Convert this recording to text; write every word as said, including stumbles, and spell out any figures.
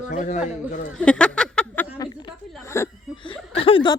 আমি।